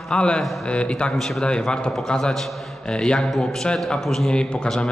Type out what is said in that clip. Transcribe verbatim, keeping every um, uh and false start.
Ale i tak mi się wydaje, warto pokazać, jak było przed, a później pokażemy.